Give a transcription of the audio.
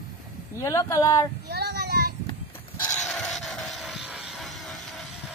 Yellow color. Yellow color.